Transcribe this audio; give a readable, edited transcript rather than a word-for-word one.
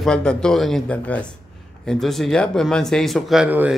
Falta todo en esta casa. Entonces ya, pues, man se hizo cargo de